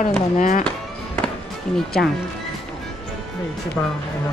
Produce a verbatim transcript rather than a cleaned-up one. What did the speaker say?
あるんだね、きみちゃん。で、一番面